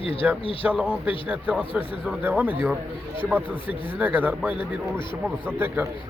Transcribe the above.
Diyeceğim. İnşallah onun peşine transfer sezonu devam ediyor. Şubat'ın 8'ine kadar böyle bir oluşum olursa tekrar.